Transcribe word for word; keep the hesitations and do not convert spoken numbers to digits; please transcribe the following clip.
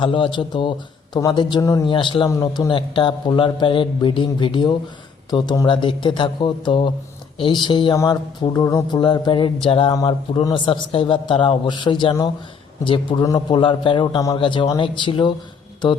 ভালো আছো। তো তোমাদের জন্য নিয়ে আসলাম নতুন একটা পোলার parrot breeding video. তো তোমরা দেখতে থাকো। তো এই সেই আমার পুরনো পোলার প্যারেট, যারা আমার পুরনো সাবস্ক্রাইবার তারা অবশ্যই জানো যে পুরনো পোলার প্যারট আমার কাছে অনেক ছিল। তো।